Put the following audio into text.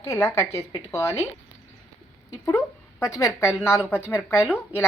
ఇలా కట్ చేసి పెట్టుకోవాలి. ఇప్పుడు పచ్చిమిరపకాయలు 4 పచ్చిమిరపకాయలు ఇలా.